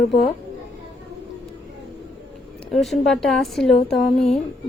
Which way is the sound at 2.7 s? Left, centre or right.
Centre.